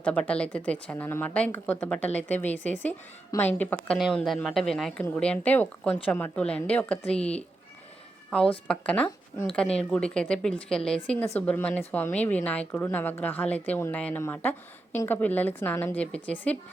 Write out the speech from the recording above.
కొత్త బట్టలు అయితే తెచ్చాను అనమాట. ఇంకా కొత్త బట్టలు అయితే వేసేసి మా ఇంటి పక్కనే ఉందన్నమాట వినాయకుని గుడి. అంటే ఒక కొంచెం అటులేండి, ఒక 3 హౌస్ పక్కన. ఇంకా నేను గుడికి అయితే పిలుచుకెళ్ళేసి ఇంకా సుబ్రహ్మణ్య స్వామి, వినాయకుడు, నవగ్రహాలు అయితే ఉన్నాయన్నమాట. ఇంకా పిల్లలకి స్నానం చేపించేసి.